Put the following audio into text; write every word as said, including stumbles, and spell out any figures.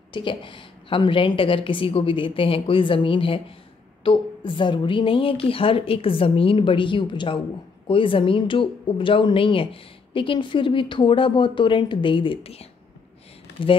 ठीक है, हम रेंट अगर किसी को भी देते हैं, कोई ज़मीन है, तो ज़रूरी नहीं है कि हर एक ज़मीन बड़ी ही उपजाऊ हो। कोई ज़मीन जो उपजाऊ नहीं है लेकिन फिर भी थोड़ा बहुत तो रेंट दे ही देती है।